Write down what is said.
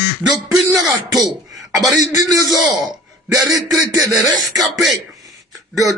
Depuis Nagato, abari dinosaures, des retraités, des rescapés.